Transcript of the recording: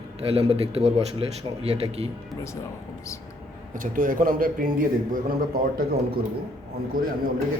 তাহলে আমরা দেখতে পারবো আসলে ইয়েটা কি। আচ্ছা, তো এখন আমরা প্রিন্ট দিয়ে দেখবো। এখন আমরা পাওয়ারটাকে অন করব। অন করে আমি অলরেডি।